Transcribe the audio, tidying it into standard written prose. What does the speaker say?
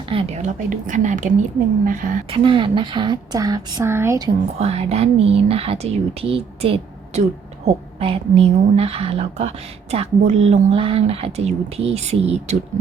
เดี๋ยวเราไปดูขนาดกันนิดนึงนะคะ ขนาดนะคะจากซ้ายถึงขวาด้านนี้นะคะ จะอยู่ที่ 7.68 นิ้วนะคะ แล้วก็จากบนลงล่างนะคะ จะอยู่ที่